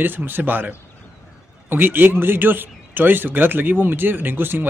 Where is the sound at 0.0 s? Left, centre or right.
Right.